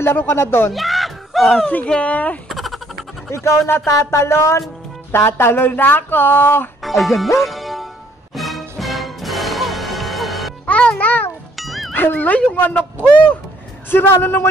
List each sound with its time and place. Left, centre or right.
0.0 s a sound: left
0.7 s a sound: centre
1.9 s speech: centre
2.5 s a sound: centre
3.3 s speech: left
3.6 s a sound: left
5.1 s speech: left
6.8 s speech: centre
7.3 s music: centre
10.7 s music: left
11.5 s music: centre
11.9 s speech: left
13.8 s a man's voice: left